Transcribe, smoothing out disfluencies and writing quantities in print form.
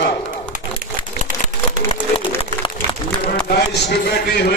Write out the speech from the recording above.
यहाँ डाइस पे बैठे हुए।